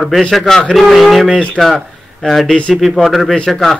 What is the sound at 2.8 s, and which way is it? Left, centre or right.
Speech, centre.